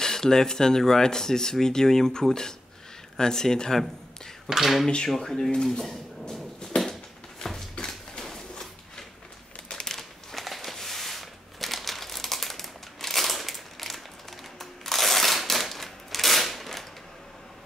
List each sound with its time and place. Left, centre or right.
0.0 s speech: centre
4.5 s speech: centre
4.8 s speech: centre
5.7 s a sound: centre
14.6 s crushing: centre